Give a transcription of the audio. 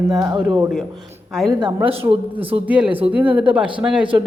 ഒരു ഓഡിയോ. അതിൽ നമ്മളെ ശ്രുതിയല്ലേ, ശ്രുതി നിന്നിട്ട് ഭക്ഷണം കഴിച്ചുകൊണ്ട്.